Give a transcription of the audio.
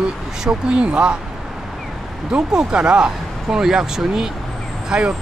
職員はどこからこの役所に通っ